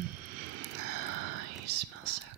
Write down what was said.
You smell so